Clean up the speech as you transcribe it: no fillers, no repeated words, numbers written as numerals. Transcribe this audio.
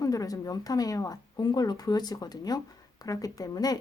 분들을 좀 염탐해 온 걸로 보여지거든요. 그렇기 때문에.